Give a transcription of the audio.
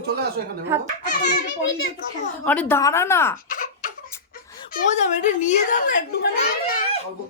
চলে আসো এখানে বাবা। আরে দাঁড়া না, ও যাবে, এটা নিয়ে যান না একটুখানি। অল্প।